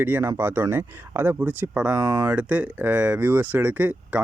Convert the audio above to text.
செடியை நான் பார்த்தோன்னே அதை பிடிச்சி படம் எடுத்து வியூவர்ஸ்களுக்கு.